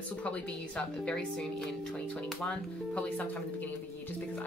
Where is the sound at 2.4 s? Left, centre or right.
Left.